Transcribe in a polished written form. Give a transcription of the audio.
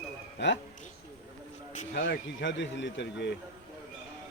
হ্যাঁ, সারা কি খাওয়া দিয়েছিলি তোরকে?